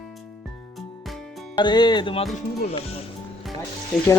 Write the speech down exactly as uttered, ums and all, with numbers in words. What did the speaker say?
আরে তো মাত্র শুরু করলাম। এখানে।